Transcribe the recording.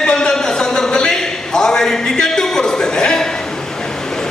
ಬಂದಂತ ಸಂದರ್ಭದಲ್ಲಿ ಹಾವೇರಿ ಟಿಕೆಟ್ ಕೊಡಿಸ್ತೇನೆ.